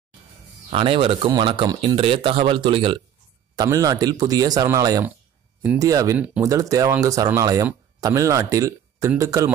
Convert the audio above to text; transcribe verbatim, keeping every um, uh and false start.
அனைவருக்கும் வணக்கம். இன்றைய தகவல் துளிகள். தமிழ்நாட்டில் புதிய சரணாலயம். இந்தியாவின் முதல் தேவாங்கு சரணாலயம் தமிழ்நாட்டில் திண்டுக்கல்.